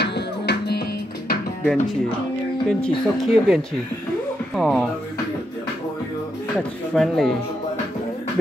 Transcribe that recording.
Benji. Benji, so cute, Benji. Oh, such friendly.